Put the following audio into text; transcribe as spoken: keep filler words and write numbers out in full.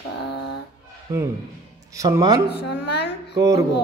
হুম সম্মান সম্মান করব।